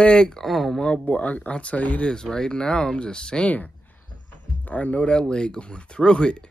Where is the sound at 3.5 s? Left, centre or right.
Left.